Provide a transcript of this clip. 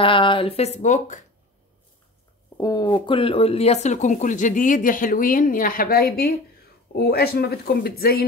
الفيسبوك، وكل ليصلكم كل جديد يا حلوين يا حبايبي. وايش ما بدكم بتزينوا.